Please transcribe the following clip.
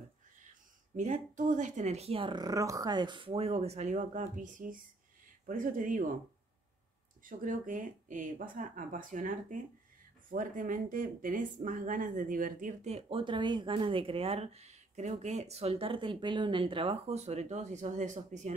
Mirá toda esta energía roja de fuego que salió acá, Piscis. Por eso te digo, yo creo que vas a apasionarte fuertemente, tenés más ganas de divertirte, otra vez ganas de crear, creo que soltarte el pelo en el trabajo, sobre todo si sos de esos piscianos.